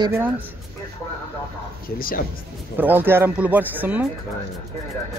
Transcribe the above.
Beramiz. Kelishamiz. Bir 6,5 puli bor chiqsinmi?